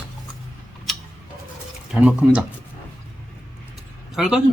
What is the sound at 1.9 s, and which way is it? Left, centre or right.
Speech, centre.